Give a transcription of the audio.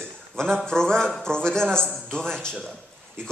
Вона проведе нас до вечора. І